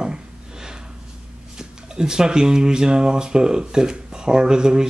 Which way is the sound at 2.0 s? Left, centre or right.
Centre.